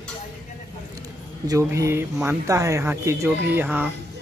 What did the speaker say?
जो भी मानता है यहाँ की, जो भी यहाँ।